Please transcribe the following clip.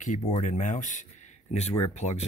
Keyboard and mouse. And this is where it plugs